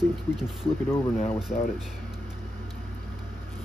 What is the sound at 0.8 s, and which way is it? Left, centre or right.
Speech, centre.